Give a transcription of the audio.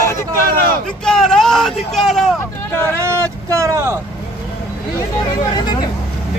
ಧಿಕ್ಕಾರ, ಧಿಕ್ಕಾರ, ಧಿಕ್ಕಾರ, ಧಿಕ್ಕಾರ.